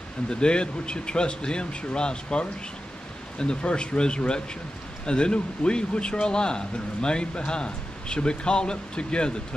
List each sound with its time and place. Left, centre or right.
0.3 s speech: left